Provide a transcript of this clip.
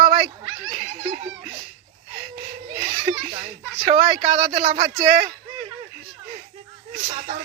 সবাই সবাই কাদাতে লাফাচ্ছে।